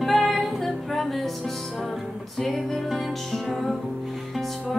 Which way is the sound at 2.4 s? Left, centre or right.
Centre.